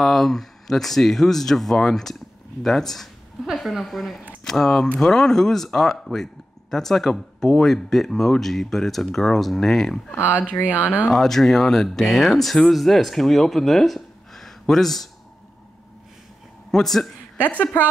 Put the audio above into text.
Let's see. Who's Javont? That's my friend on Fortnite. Hold on. Who's wait? That's like a boy Bitmoji, but it's a girl's name. Adriana. Adriana Dance? Who is this? Can we open this? What is... What's it? That's the problem.